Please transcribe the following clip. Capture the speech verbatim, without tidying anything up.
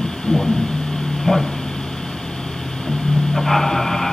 One. Fight!